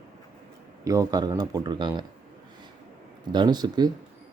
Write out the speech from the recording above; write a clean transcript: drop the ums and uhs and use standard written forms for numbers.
யோகக்காரகனாக போட்டிருக்காங்க. தனுசுக்கு.